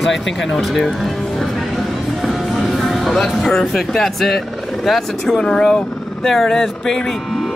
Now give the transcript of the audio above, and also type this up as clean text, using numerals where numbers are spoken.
I think I know what to do. Oh, that's perfect. That's it. That's a 2 in a row. There it is, baby.